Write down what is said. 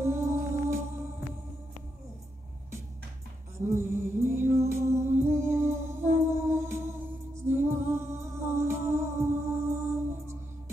I'm leaning on the everlasting arms.